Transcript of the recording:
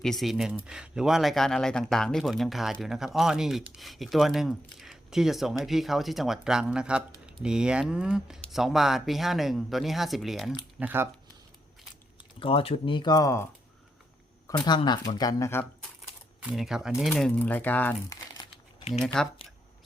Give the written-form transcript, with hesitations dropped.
ปี 41 หรือว่ารายการอะไรต่างๆ ที่ผมยังขาดอยู่นะครับอ้อนี่อีกตัวหนึ่ง ที่จะส่งให้พี่เขาที่จังหวัดตรังนะครับ เหรียญ2 บาทปี 51 ตัวนี้ 50 เหรียญนะครับ ก็ชุดนี้ก็ ค่อนข้างหนักเหมือนกันนะครับ นี่นะครับ อันนี้ 1 รายการ นี่นะครับ